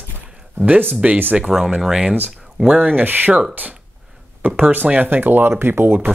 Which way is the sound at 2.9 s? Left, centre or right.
Right.